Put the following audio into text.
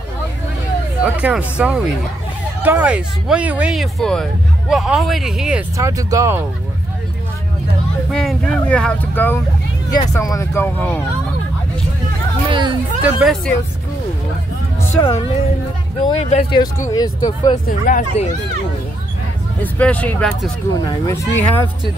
Okay, I'm sorry. Guys, what are you waiting for? We're already here. It's time to go. Man, do we have to go? Yes, I want to go home. Man, it's the best day of school. Sure, man. The only best day of school is the first and last day of school. Especially back to school night, which we have to.